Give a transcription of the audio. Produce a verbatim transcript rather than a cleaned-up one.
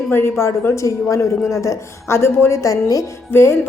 വഴിപാടുകൾ ചെയ്യുവാൻ ഒരുങ്ങുന്നത്. അതുപോലെ തന്നെ വേൽ.